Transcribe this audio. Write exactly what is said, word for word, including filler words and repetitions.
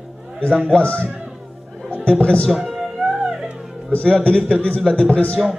Les angoisses, la dépression. Le Seigneur délivre quelqu'un de la dépression.